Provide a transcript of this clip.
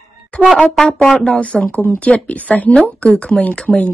ធ្វើឲ្យប៉ះពាល់ដល់សង្គមជាតិ ពិសេសនោះគឺក្មេងៗ។